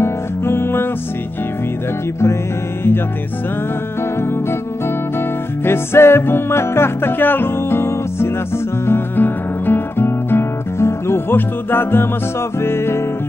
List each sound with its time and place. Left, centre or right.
0.0 s music: left
5.7 s music: left